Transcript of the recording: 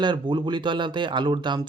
বুলবুলিতলাতে আলুর দাম।